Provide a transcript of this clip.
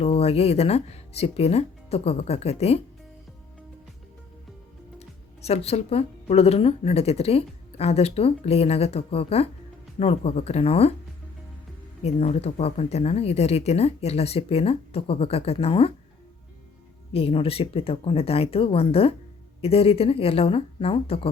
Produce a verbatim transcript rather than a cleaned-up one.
Slow ಆಗಿ ಇದನ್ನು ಸಿಪ್ಪಿನ ತೊಗೋಬೇಕಾಕೈತಿ. ಸ್ವಲ್ಪ ಸ್ವಲ್ಪ ಉಳಿದ್ರೂ ನಡಿತೈತೆ ರೀ. ಆದಷ್ಟು ಕ್ಲೀನಾಗಿ ತೊಗೋಕ ನೋಡ್ಕೋಬೇಕ್ರಿ ನಾವು. ಇದು ನೋಡಿ ತೊಗೋಕಂತೆ ನಾನು. ಇದೇ ರೀತಿನ ಎಲ್ಲ ಸಿಪ್ಪಿನ ತೊಗೋಬೇಕಾಕೈತಿ ನಾವು. ಈಗ ನೋಡಿ ಸಿಪ್ಪಿ ತೊಗೊಂಡಿದ್ದಾಯಿತು ಒಂದು. ಇದೇ ರೀತಿನ ಎಲ್ಲವನ್ನು ನಾವು ತಗೋ.